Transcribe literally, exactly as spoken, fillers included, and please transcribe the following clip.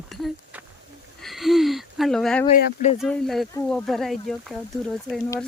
થાય. હાલો હવે આપણે જોઈ લઈએ કૂવો ભરાઈ ગયો કે અધૂરો છે. એનો.